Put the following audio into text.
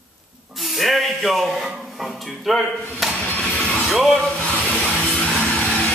There you go. 1, 2, 3. Yours.